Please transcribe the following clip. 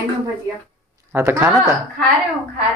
भजिया। हाँ, तो खाना था। खा रहे हो, खा।